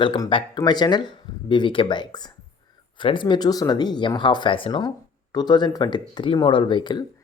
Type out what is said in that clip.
Welcome back to my channel BVK Bikes. Friends, మీరు చూస్తున్నది Yamaha Fascino 2023 model vehicle.